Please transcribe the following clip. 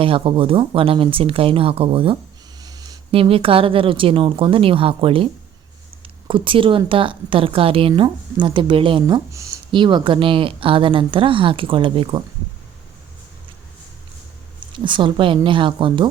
ಹಾಕೋಬೋದು, ಒಣ ಮೆಣಸಿನ್ಕಾಯಿನೂ ಹಾಕೋಬೋದು. ನಿಮಗೆ ಖಾರದ ರುಚಿ ನೋಡಿಕೊಂಡು ನೀವು ಹಾಕ್ಕೊಳ್ಳಿ. ಕುದಿಸಿರುವಂಥ ತರಕಾರಿಯನ್ನು ಮತ್ತು ಬೇಳೆಯನ್ನು ಈ ಒಗ್ಗರಣೆ ಆದ ನಂತರ ಹಾಕಿಕೊಳ್ಳಬೇಕು. ಸ್ವಲ್ಪ ಎಣ್ಣೆ ಹಾಕ್ಕೊಂಡು.